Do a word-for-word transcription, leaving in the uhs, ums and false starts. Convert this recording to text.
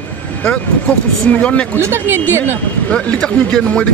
Kooku suñu yoon nekku ci. Lu tax ngeen génn? Li tax ñu génn mooy.